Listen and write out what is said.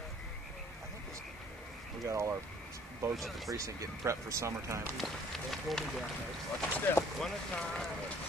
We got all our boats at the precinct getting prepped for summertime. Watch your step. One at a time.